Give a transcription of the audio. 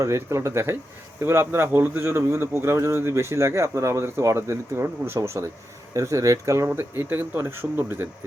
Red কালারটা দেখাই। এগুলো আপনারা হলুদের জন্য, বিভিন্ন প্রোগ্রামের জন্য যদি বেশি লাগে আপনারা আমাদের কাছে অর্ডার দিয়ে নিতে পারবেন, কোনো সমস্যা নেই। এটা হচ্ছে রেড কালারের মধ্যে, এটা কিন্তু অনেক সুন্দর ডিজাইন।